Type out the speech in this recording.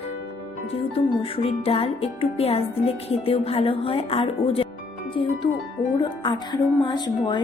যেহেতু মুসুরির ডাল একটু পেঁয়াজ দিলে খেতেও ভালো হয়। আর ও যেহেতু ওর 18 মাস বয়স।